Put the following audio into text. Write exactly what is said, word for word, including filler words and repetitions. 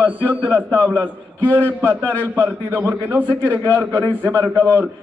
De las tablas, quiere empatar el partido porque no se quiere quedar con ese marcador.